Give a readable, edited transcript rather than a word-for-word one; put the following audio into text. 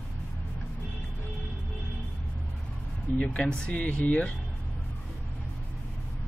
You can see here.